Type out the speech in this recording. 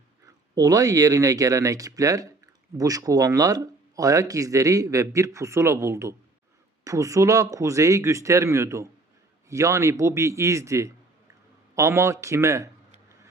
Olay yerine gelen ekipler buşkuvanlar, ayak izleri ve bir pusula buldu. Pusula kuzeyi göstermiyordu. Yani bu bir izdi. Ama kime?